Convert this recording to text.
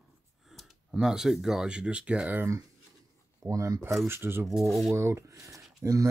And that's it, guys. You just get one of them posters of Waterworld in